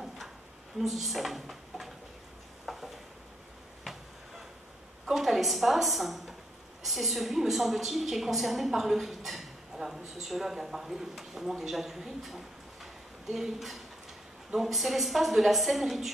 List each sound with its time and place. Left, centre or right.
0.7 s speech: centre
2.6 s stir: centre
5.0 s a woman's voice: centre